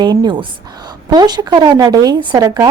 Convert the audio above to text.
News. ಪೋಷಕರ ನಡೆ.